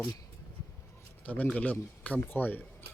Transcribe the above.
ตะเวนก็เริ่มค่ำค่อย